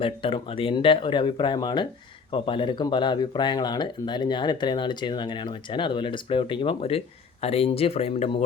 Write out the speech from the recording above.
ബെറ്ററും. അത് എന്റെ ഒരു അഭിപ്രായമാണ്. അപ്പോൾ പലർക്കും പല അഭിപ്രായങ്ങളാണ്. എന്തായാലും ഞാൻ ഇത്രയും നാൾ ചെയ്യുന്നത് അങ്ങനെയാണ് വെച്ചാൽ. അതുപോലെ ഡിസ്പ്ലേ ഒട്ടിക്കുമ്പം ഒരു അര ഇഞ്ച് ഫ്രെയിമിന്റെ മുകളിൽ.